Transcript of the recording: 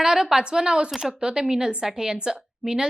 पाचवं नाव असू शकतं ते मिनल साठे यांचं. मिनल.